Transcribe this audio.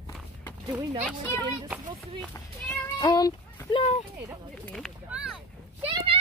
Do we know where the end is supposed to be? No. Hey, don't hit me.